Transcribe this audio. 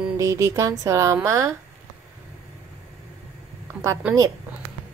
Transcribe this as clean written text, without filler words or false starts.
Didihkan selama 4 menit.